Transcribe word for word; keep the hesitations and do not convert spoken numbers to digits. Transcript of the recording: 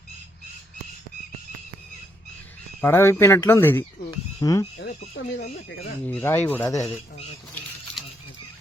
పడవ విప్పినట్లుంది ఇది. ఉమ్? అదే పుట్ట మీద అన్నట్టే కదా. ఈ రాయి కూడా అదే అదే.